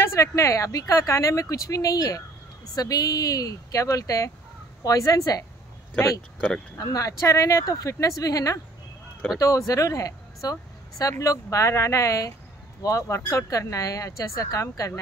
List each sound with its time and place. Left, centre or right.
0.0 s speech: left